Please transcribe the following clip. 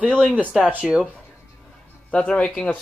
Feeling the statue that they're making of.